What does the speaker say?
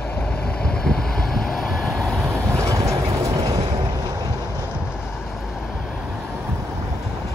(no speech)